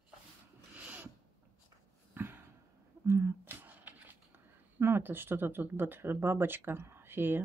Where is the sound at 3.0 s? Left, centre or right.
Right.